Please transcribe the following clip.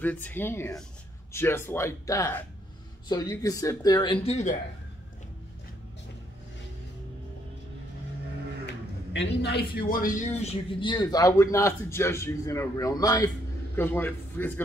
Its hand, just like that. So you can sit there and do that. Any knife you want to use, you can use. I would not suggest using a real knife because when it's going